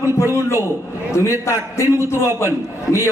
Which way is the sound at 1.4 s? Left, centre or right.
Left.